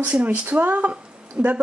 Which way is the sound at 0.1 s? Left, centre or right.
Right.